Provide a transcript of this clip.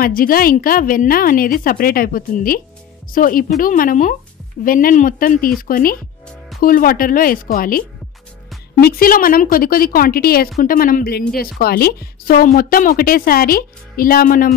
మజ్జిగ ఇంకా వెన్న అనేది సపరేట్ అయిపోతుంది. సో ఇప్పుడు మనము వెన్నను మొత్తం తీసుకొని కూల్ వాటర్లో వేసుకోవాలి. మిక్సీలో మనం కొద్ది కొద్ది క్వాంటిటీ వేసుకుంటే మనం బ్లెండ్ చేసుకోవాలి. సో మొత్తం ఒకటేసారి ఇలా మనం